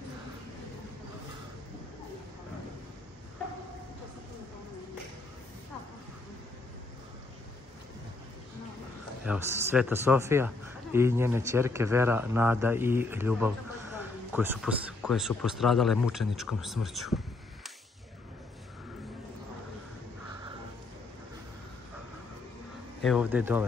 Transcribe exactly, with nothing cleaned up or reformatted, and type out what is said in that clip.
Evo Sveta Sofija i njene ćerke Vera, Nada i Ljubav, koje su, koje su postradale mučeničkom smrću. Evo ovde je dole.